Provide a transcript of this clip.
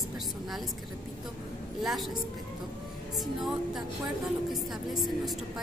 Personales que, repito, las respeto, sino de acuerdo a lo que establece nuestro país.